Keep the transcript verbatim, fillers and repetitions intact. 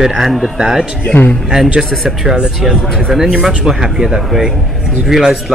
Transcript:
Good and the bad, and just accept reality as it is. And then you're much more happier that way, because you realize.